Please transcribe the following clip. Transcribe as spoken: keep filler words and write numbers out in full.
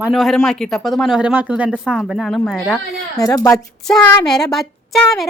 മനോഹരമാക്കിയിട്ട്. അപ്പോൾ അത് മനോഹരമാക്കുന്നത് എന്റെ സാമ്പനാണ്. മേര മേര ബച്ച മേര ബച്ച മേര.